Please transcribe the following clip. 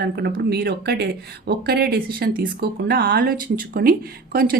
అనుకున్నప్పుడు మీరు ఒక్కరే డెసిషన్ తీసుకోకుండా ఆలోచించుకొని కొంచెం.